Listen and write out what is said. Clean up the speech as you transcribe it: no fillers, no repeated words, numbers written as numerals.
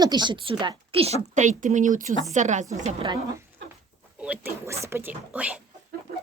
Ну, киш отсюда, киш, дайте мені оцю заразу забрати. Ой ти, господи, ой.